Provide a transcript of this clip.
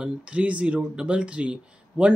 3033 1.